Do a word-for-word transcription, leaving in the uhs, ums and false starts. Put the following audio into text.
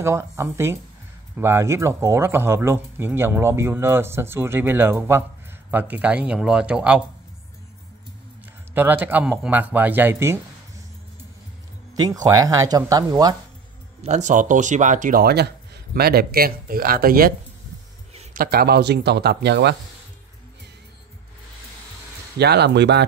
Các bác, ấm tiếng và ghép loa cổ rất là hợp luôn, những dòng loa Pioneer, Sansui, J B L vân vân, và kể cả những dòng loa châu Âu. Cho ra chất âm mộc mạc và dày tiếng, tiếng khỏe hai trăm tám mươi oát, đánh sò Toshiba chữ đỏ nha, máy đẹp keng từ A tới Z, tất cả bao zin toàn tập nha các bác. Giá là mười ba.